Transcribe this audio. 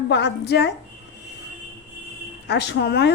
বাদ যায় আর সময়।